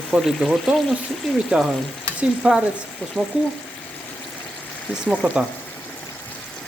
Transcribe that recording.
Доходить до готовності і витягуємо. Сіль, перець по смаку і смакота.